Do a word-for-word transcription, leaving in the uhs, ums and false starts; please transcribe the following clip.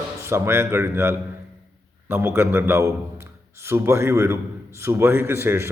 സമയം കഴിഞ്ഞാൽ നമുക്കെന്തുണ്ടാവും? സുബഹി വരും. സുബഹിക്ക് ശേഷം.